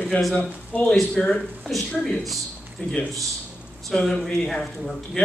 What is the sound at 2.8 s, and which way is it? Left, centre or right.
Speech, left.